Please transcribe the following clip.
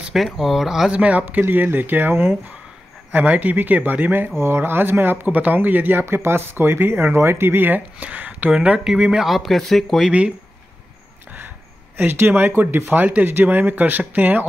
पे। और आज मैं आपके लिए लेके आया हूँ MI TV के बारे में। और आज मैं आपको बताऊंगा यदि आपके पास कोई भी एंड्रॉयड टीवी है तो एंड्रॉयड टीवी में आप कैसे कोई भी HDMI को डिफ़ॉल्ट HDMI में कर सकते हैं।